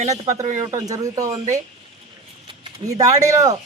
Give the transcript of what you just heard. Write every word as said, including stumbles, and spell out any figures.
వినతి పత్రం ఇవ్వటం జరుగుతూ ఉంది. ఈ దాడిలో.